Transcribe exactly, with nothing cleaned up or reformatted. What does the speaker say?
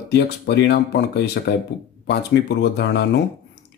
પ્રત્યક્ષ પરિણામ પણ કહી શકાય પાંચમી પૂર્વધારણાનું.